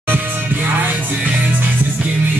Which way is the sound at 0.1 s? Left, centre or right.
Right.